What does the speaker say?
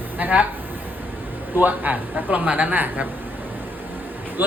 นะครับ ตัวอ่ะตากล้องมาด้านหน้าครับ ตัว